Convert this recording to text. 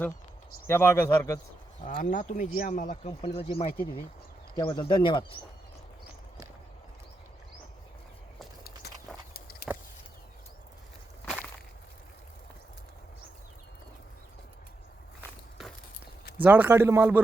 त्या बागासारखंच. अण्णा, तुम्ही जी आम्हाला कंपनीला जी माहिती दिली त्याबद्दल धन्यवाद. जाड काढील माल.